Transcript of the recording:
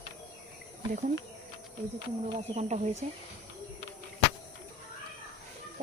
দেখুন এই যে কুমড়ো গাছ এখানটা হয়েছে।